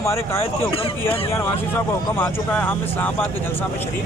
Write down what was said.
हमारे कायद के हुक्म की है, मियाँ नवाज शरीफ साहब का हुक्म आ चुका है, हम इस्लामाबाद के जलसा में शरीक।